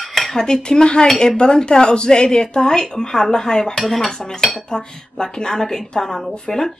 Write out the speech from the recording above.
Haddii timahaaga ay badan tahay oo zaa'id ay tahay, maxaa lahaya, wax badanaa samaysan kartaa, laakiin anaga intaanaa nagu filan.